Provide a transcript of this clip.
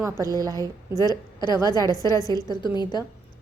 वापरलेला आहे. जर रवा जाडसर असेल तर तुम्ही इथं